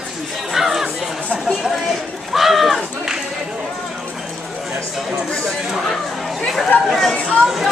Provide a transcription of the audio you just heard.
Paper cup.